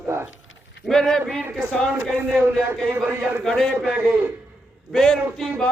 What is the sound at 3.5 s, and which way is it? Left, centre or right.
Speech, centre.